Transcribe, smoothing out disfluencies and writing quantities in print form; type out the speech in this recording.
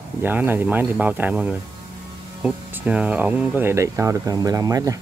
Giá này thì máy thì bao chạy mọi người. Hút ống có thể đẩy cao được 15 m nha.